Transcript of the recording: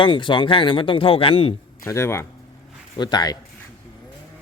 ต้องสองข้างเนี่ยมันต้องเท่ากันเข้าใจป่ะ โอ้ตาย